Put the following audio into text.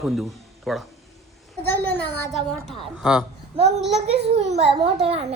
दाखवून देऊ थोडा. जाऊलो ना माझा मोठा. हा. मग लगेच होईल मोठा.